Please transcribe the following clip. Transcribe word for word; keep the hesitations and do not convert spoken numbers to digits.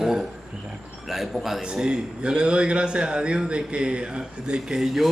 Oro, la época de oro. Sí, yo le doy gracias a Dios de que, de que yo.